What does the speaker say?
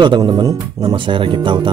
Halo teman-teman, nama saya Ragib Tauta.